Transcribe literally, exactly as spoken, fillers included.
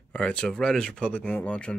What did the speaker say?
Alright, so if Riders Republic won't launch on